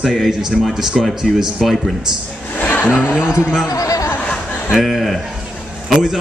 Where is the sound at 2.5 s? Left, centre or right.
Left.